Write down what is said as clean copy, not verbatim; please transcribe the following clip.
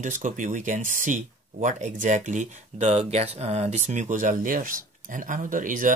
Endoscopy we can see what exactly the gas this mucosal layers. And another is a